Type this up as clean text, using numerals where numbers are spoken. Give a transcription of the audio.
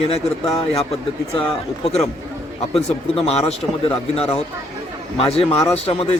घेण्याकरता ह्या पद्धतीचा उपक्रम आपण संपूर्ण महाराष्ट्रामध्ये राबविणार आहोत. माझे महाराष्ट्रामध्ये.